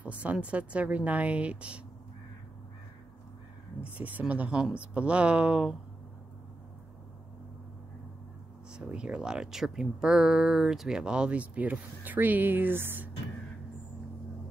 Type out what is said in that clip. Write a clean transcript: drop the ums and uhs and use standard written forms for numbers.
Sunsets every night. You see some of the homes below. So we hear a lot of chirping birds. We have all these beautiful trees.